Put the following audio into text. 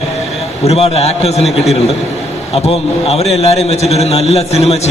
ഒരുപാട് ആക്ടേഴ്സിനെ കിട്ടിയിട്ടുണ്ട്. അപ്പം അവരെ എല്ലാവരെയും വെച്ചിട്ടൊരു നല്ല സിനിമ.